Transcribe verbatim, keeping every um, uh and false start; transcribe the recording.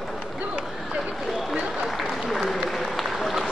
でも、結構。